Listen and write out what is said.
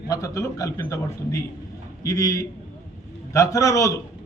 వసతులు కల్పించబడుతుంది. ఇది దసరా రోజు.